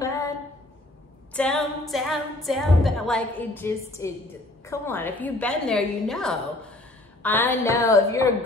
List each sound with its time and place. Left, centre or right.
0.0 s a sound: centre
1.3 s a capella: centre
7.2 s a woman's voice: centre